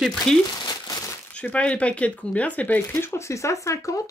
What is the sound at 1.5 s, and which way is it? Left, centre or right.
Speech, left.